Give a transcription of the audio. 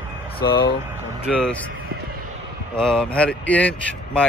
So I'm just had to inch my